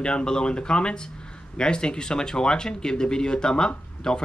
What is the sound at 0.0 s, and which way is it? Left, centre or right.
Speech, left.